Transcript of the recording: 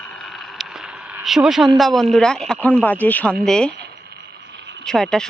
শুভ সন্ধ্যা বন্ধুরা, এখন বাজে সন্ধে 6টা।